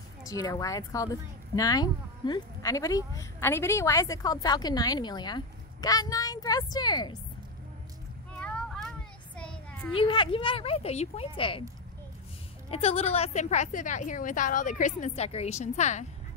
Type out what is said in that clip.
Do you know why it's called the 9? Hmm? Anybody? Anybody? Why is it called Falcon 9, Amelia? Got 9 thrusters. I want to say that. You got it right, though. You pointed. It's a little less impressive out here without all the Christmas decorations, huh?